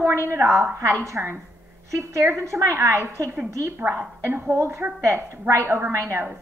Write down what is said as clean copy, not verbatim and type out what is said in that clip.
Warning at all, Hattie turns. She stares into my eyes, takes a deep breath, and holds her fist right over my nose.